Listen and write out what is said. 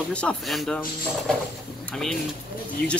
Your stuff. And I mean, you just